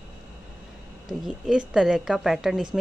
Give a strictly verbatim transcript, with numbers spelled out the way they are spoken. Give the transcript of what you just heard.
तो ये इस तरह का पैटर्न इसमें।